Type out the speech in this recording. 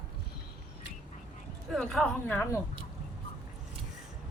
เรื่องเข้าห้องน้ำหนู